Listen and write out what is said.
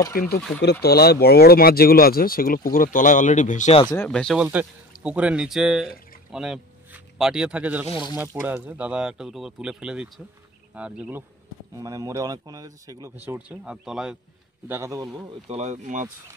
কিন্তু পুকুরের তলায় বড় বড় মাছ যেগুলো আছে সেগুলো পুকুরের তলায় অলরেডি ভেসে আছে। ভেসে বলতে পুকুরের নিচে মানে পাটিয়ে থাকে যেরকম ওরকমভাবে পড়ে আছে। দাদা একটা দুটো করে তুলে ফেলে দিচ্ছে। আর যেগুলো মানে মরে অনেকক্ষণ হয়ে গেছে সেগুলো ভেসে উঠছে। আর তলায় দেখাতে বলবো, ওই তলায় মাছ।